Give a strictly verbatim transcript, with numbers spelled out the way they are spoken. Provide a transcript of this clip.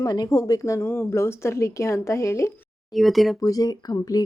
ಮನೆಗೆ ಹೋಗ್ಬೇಕು ನಾನು ಬ್ಲೌಸ್ ತರಲಿಕ್ಕೆ ಅಂತ ಹೇಳಿ ಇವತ್ತಿನ ಪೂಜೆ ಕಂಪ್ಲೀಟ್.